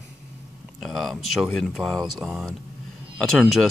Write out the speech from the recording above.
Show hidden files on. I turned just